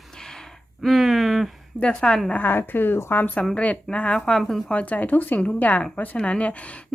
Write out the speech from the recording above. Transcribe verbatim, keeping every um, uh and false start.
อืม The Sun นะคะ คือความสำเร็จนะคะ ความพึงพอใจทุกสิ่งทุกอย่าง เพราะฉะนั้นเนี่ย